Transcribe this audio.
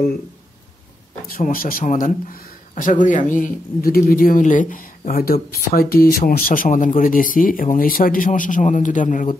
সমস্যার সমাধান। আশা করি আমি দুটি ভিডিও মিলে হয়তো 6টি সমস্যার সমাধান করে দিয়েছি এবং এই 6টি সমস্যার সমাধান যদি আপনারা করতে